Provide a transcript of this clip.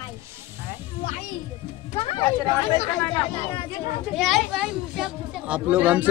आप लोग हमसे।